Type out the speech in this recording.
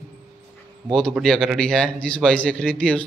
बहुत बढ़िया कटड़ी है। जिस भाई से खरीदी है।